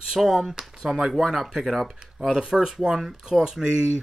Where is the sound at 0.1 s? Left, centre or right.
Centre.